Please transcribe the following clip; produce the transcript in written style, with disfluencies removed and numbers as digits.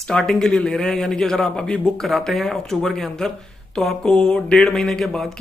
Starting के लिए ले रहे हैं, यानी कि अगर आप अभी बुक कराते हैं अक्टूबर के अंदर तो आपको 1.5 महीने के बाद।